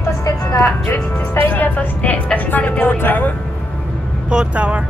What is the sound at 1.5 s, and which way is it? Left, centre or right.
A woman's voice, left.